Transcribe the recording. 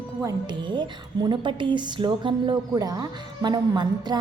అంటే మునుపటి శ్లోకంలో కూడా మనం మంత్ర.